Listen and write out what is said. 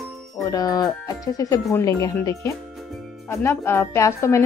और अच्छे से इसे भून लेंगे हम। देखिए अब ना प्याज तो मैंने